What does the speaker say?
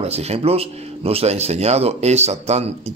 Ejemplos nos ha enseñado esa tan